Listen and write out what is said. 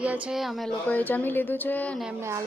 ગયા છે. અમે લોકોએ જમી લીધું છે અને એમને.